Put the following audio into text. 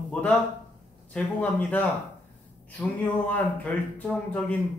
뭐다? 제공합니다. 중요한 결정적인.